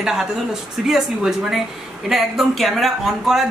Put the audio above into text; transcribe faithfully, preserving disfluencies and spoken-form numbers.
এটা হাতে ধরলে সিরিয়াসলি বলছি, মানে এটা একদম ক্যামেরা অন করার।